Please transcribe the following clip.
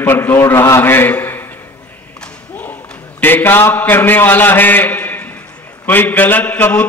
पर दौड़ रहा है, टेक ऑफ करने वाला है। कोई गलत कबूतर।